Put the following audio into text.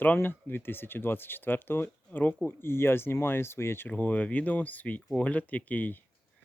Травня 2024 року, і я знімаю своє чергове відео, свій огляд, який